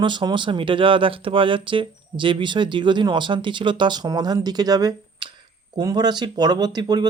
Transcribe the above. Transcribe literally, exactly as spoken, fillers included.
সমস্যা মিটে যাওয়া দেখতে পাওয়া যাচ্ছে। যে বিষয়ে দীর্ঘদিন অশান্তি ছিল তার সমাধান দিকে যাবে। কুম্ভ রাশির পরবর্তী পরিবর্তন।